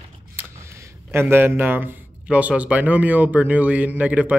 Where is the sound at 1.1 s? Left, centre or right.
Right.